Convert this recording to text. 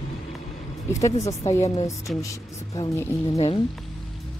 I wtedy zostajemy z czymś zupełnie innym.